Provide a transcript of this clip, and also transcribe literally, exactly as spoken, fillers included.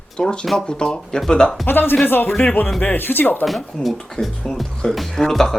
떨어지나 보다. 예쁘다. 화장실에서 볼일 보는데 휴지가 없다면? 그럼 어떡해? 손으로 닦아야지. 물로 닦아.